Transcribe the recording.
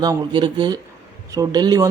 தான் உங்களுக்கு இருக்குது. ஸோ டெல்லி வந்து.